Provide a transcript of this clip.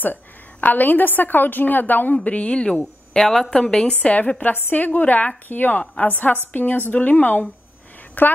Além dessa caldinha dar um brilho, ela também serve para segurar aqui, ó, as raspinhas do limão. Claro.